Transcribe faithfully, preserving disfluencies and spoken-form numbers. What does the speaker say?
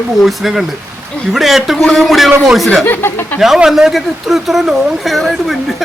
ബോയ്സിനെ കണ്ട്. ഇവിടെ ഏറ്റവും കൂടുതൽ മുടിയുള്ള ബോയ്സിനാ. ഞാൻ വന്നതൊക്കെ ഇത്ര ഇത്ര ലോങ് ഹെയർ ആയിട്ട് വലിയ.